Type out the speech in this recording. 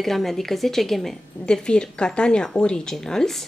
Grame, adică 10 gheme de fir Catania Originals.